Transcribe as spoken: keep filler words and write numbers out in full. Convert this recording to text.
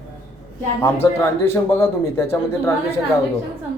आमचं ट्रान्झॅक्शन बघा तुम्ही, त्याच्यामध्ये ट्रान्झॅक्शन काय होतं?